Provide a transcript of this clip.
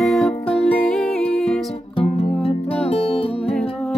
Feliz con otro amor mejor.